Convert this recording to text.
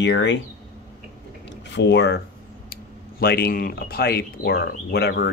Fieri for lighting a pipe or whatever.